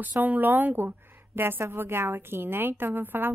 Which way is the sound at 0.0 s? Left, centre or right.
Right.